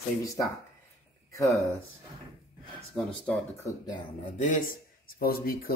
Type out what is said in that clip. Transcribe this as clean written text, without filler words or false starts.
Save your stock, because it's going to start to cook down. Now this is supposed to be cooked.